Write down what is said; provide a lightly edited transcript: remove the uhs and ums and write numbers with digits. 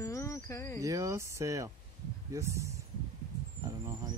Okay. Dioseo. Yes. I don't know how you.